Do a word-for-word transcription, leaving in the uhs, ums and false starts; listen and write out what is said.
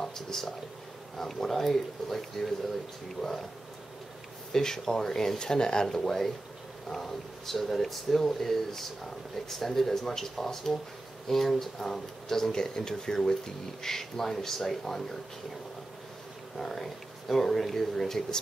Off to the side. Um, what I like to do is I like to uh, fish our antenna out of the way um, so that it still is um, extended as much as possible and um, doesn't get interfere with the line of sight on your camera. Alright, then what we're going to do is we're going to take this